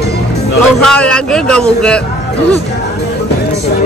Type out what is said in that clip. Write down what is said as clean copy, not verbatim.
Oh, sorry, I did double dip.